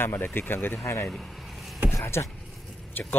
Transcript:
Mà để kịch hàng ghế thứ hai này thì khá chật. Trẻ con.